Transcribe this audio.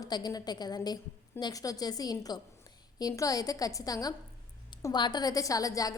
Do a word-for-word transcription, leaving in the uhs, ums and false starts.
తగ్గినట్టే కదండి. నెక్స్ట్ వచ్చేసి ఇంట్లో ఇంట్లో అయితే ఖచ్చితంగా వాటర్ అయితే చాలా జాగ్రత్త.